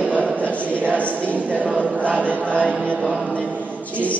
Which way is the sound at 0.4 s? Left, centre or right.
Left.